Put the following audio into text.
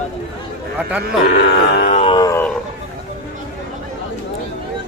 58।